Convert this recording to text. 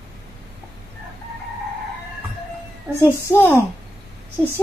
谢谢，谢谢。